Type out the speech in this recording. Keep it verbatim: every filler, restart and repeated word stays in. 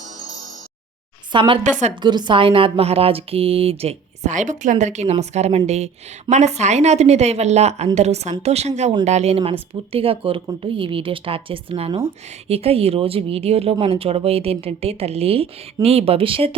సమర్థ సద్గురు సాయినాథ్ మహారాజ్కి జై. సాయి భక్తులందరికీ నమస్కారం అండి. మన సాయినాథుని దయ వల్ల అందరూ సంతోషంగా ఉండాలి అని మనస్ఫూర్తిగా కోరుకుంటూ ఈ వీడియో స్టార్ట్ చేస్తున్నాను. ఇక ఈరోజు వీడియోలో మనం చూడబోయేది ఏంటంటే, తల్లి నీ భవిష్యత్తు.